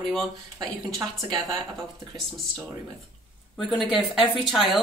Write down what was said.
One that you can chat together about the Christmas story with. We're going to give every child